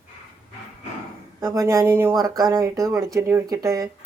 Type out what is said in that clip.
അപ്പോൾ ഞാനിനി വറക്കാനായിട്ട് വെളിച്ചെണ്ണ ഒഴിക്കട്ടെ.